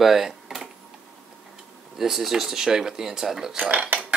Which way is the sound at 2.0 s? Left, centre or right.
Centre.